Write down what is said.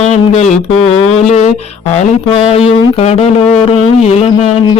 மான்கள் போலே அலைபாயும் கடலோரம் இளமான்கள்.